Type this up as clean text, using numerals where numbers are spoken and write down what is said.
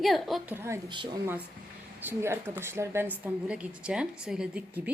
Gel otur, haydi, bir şey olmaz. Şimdi arkadaşlar, ben İstanbul'a gideceğim. Söyledik gibi.